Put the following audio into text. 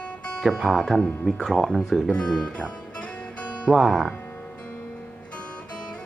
จะพาท่านวิเคราะห์หนังสือเล่มนี้ครับ ว่า